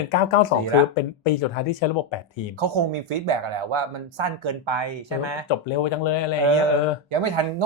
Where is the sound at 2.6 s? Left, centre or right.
Right.